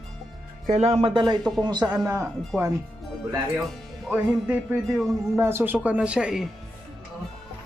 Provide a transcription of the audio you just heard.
Kailangan madala ito kung saan na, kuan. Albularyo. O hindi pwede yung nasusuka na siya eh.